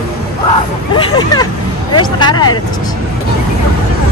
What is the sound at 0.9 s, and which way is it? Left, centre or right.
Speech, centre.